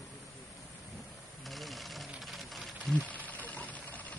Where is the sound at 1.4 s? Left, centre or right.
Centre.